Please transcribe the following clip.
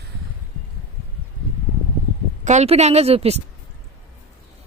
కలిపినాక చూపిస్తా.